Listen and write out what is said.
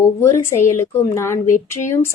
ஒவ்வொரு செயலுக்கும் நான் வெற்றியும்.